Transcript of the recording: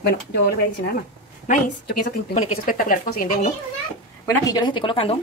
Bueno, yo les voy a adicionar más maíz. Yo pienso que con el queso espectacular que consiguen de uno. Bueno, aquí yo les estoy colocando.